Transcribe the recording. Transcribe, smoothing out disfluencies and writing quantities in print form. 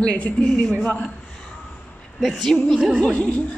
เลจะจิ้มดีไหมวะ เดี๋ยวจิ้มไม่โดน